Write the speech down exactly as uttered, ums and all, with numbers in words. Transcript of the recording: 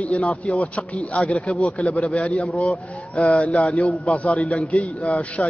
ئێن ئاڕ تی ئەوە چەقی ئاگرەکە بووە کە لە بەرەبەیانی ئەمڕۆ لە نێو بازاری لەنگەی شاری.